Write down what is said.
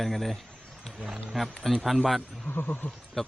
กันเลย ครับ อันนี้พันบาท กับ